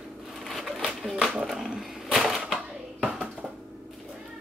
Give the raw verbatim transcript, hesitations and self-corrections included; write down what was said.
Ooh, hold on.